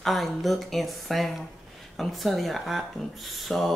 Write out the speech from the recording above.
I look and sound. I'm telling y'all, I am so